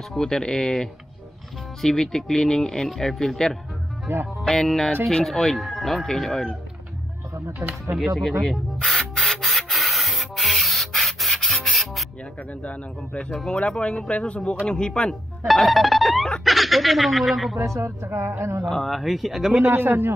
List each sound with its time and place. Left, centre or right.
0.1 s speech: centre
7.3 s speech: right
8.2 s rub: centre
12.6 s speech: centre
15.4 s music: centre
16.4 s speech: centre
17.6 s a woman's voice: right
17.8 s speech: right
18.7 s speech: centre
19.7 s speech: right